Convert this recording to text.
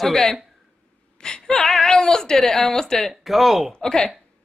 Okay. I almost did it. I almost did it. Go. Okay.